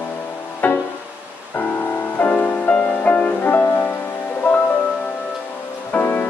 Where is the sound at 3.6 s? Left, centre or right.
Left.